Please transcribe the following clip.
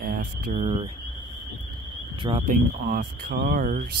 After dropping off cars.